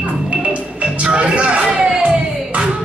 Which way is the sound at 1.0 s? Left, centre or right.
Right.